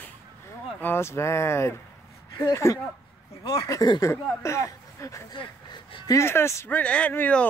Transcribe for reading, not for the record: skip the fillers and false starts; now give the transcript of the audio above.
Oh, that's bad. 4, 5, 6. He's gonna sprint at me though.